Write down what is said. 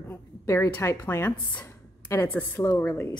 Berry type plants, and it's a slow release.